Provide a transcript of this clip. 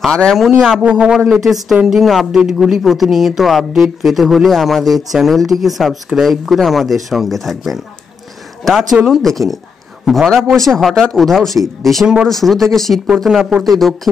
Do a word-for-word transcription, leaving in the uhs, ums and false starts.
আর এমনই আবহাওয়ার latest trending আপডেটগুলি প্রতিনিয়ত আপডেট পেতে হলে আমাদের চ্যানেলটিকে সাবস্ক্রাইব করে আমাদের সঙ্গে থাকবেন। তা চলুন দেখিনি। ভরা পৌষে হঠাৎ উধাও শীত। ডিসেম্বরের শুরু থেকে শীত পড়তে না পড়তেই দক্ষিণ।